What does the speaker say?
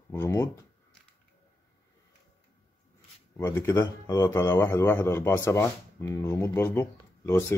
من الريموت، وبعد كده هضغط على 1147 من الريموت برضو اللي هو.